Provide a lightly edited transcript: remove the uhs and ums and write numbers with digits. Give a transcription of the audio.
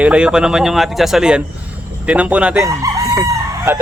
Layo pa naman yung ating sasalihan. Tinan po natin. At